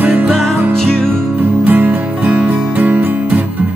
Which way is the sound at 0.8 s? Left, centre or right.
Centre.